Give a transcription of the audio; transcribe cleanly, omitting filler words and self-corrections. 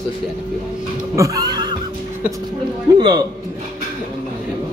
Sauce yan if you want. Wala.